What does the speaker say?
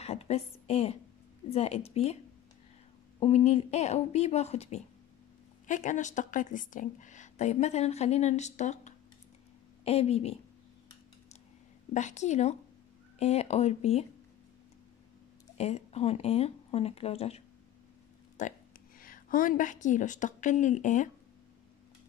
بس A زائد B، ومن ال A أو B باخد B. هيك أنا اشتقيت ال string. طيب مثلا خلينا نشتق A B B، بحكي له A or B، A هون A هون closure. طيب هون بحكي له اشتق لي ال A.